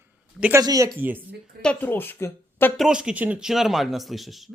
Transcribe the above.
Ти кажи, як є. Не кричи. Та трошки. Так трошки чи нормально слышишь?